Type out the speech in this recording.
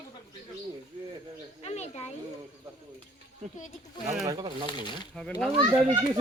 আমি দাঁড়ি।